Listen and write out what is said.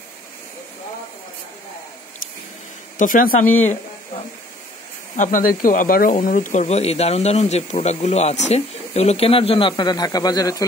তো ফ্রেন্ডস, আমি আপনাদেরকেও আবারও অনুরোধ করব, এই দারুণ দারুণ যে প্রোডাক্টগুলো আছে এগুলো কেনার জন্য আপনারা ঢাকা বাজারে চলে।